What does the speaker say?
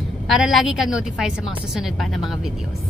Para lagi kang notified sa mga susunod pa na mga videos.